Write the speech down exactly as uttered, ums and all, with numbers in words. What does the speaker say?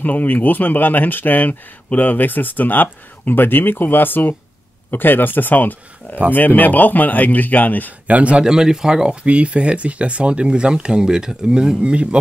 Noch irgendwie einen Großmembran da hinstellen oder wechselst dann ab. Und bei dem Mikro war es so, okay, das ist der Sound. mehr, Passt, genau. Mehr braucht man eigentlich gar nicht. Ja, und es hat immer die Frage auch, wie verhält sich der Sound im Gesamtklangbild? Mich,